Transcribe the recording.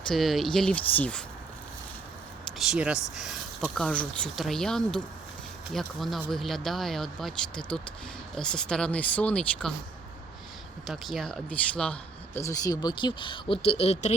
Ялівців. Ще раз покажу цю троянду, як вона виглядає. От бачите, тут зі сторони сонечка. Так я обійшла з усіх боків. От.